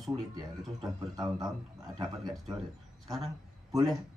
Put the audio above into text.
Sulit ya, itu sudah bertahun-tahun dapat nggak dijual. Sekarang boleh.